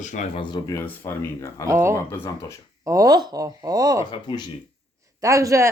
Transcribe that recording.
Też live'a zrobiłem z farminga, ale chyba bez Antosia. O, ho, ho. Trochę później. Także.